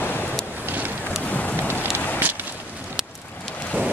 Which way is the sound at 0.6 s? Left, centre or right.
Right.